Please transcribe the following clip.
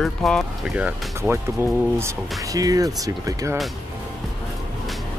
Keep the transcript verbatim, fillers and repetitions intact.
Pop. We got the collectibles over here. Let's see what they got.